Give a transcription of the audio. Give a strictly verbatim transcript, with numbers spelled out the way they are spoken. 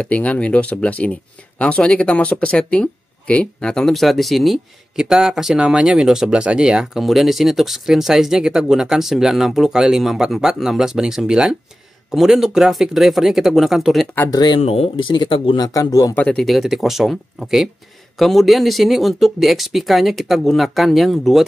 Settingan Windows sebelas ini. Langsung aja kita masuk ke setting. Oke, nah teman-teman bisa lihat di sini kita kasih namanya Windows sebelas aja ya. Kemudian di sini untuk screen size-nya kita gunakan sembilan enam puluh kali lima empat empat, enam belas banding sembilan. Kemudian untuk grafik drivernya kita gunakan Turnip Adreno. Di sini kita gunakan dua empat titik tiga titik nol. Oke. Kemudian di sini untuk D X P K-nya kita gunakan yang dua.